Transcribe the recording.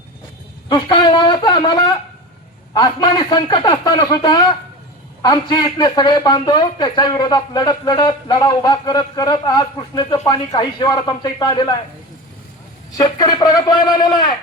दुष्काळ नावाचं आम्हाला आसमानी संकट असताना सुद्धा आमचे इथले सगळे बांधव त्याच्या विरोधात लढत लढत, लढा उभा करत करत आज कृष्णेचं पाणी काही शिवारात आमच्या इथं आलेलं आहे. शेतकरी प्रगत व्हायला आलेला आहे.